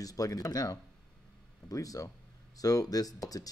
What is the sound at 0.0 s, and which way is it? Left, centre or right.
Speech, left.